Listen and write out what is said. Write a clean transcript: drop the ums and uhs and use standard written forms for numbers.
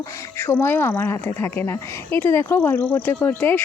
সময়ও আমার হাতে থাকে না। এই তো দেখো গল্প করতে করতে।